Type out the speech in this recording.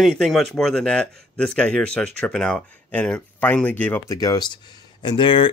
Anything much more than that, this guy here starts tripping out, and it finally gave up the ghost. And there